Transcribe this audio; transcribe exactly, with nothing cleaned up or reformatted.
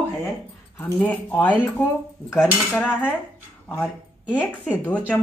है, हमने ऑयल को गर्म करा है और एक से दो चम्मच।